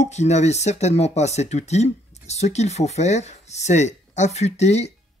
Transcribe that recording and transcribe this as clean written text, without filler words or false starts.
Vous qui n'avez certainement pas cet outil, ce qu'il faut faire, c'est affûter.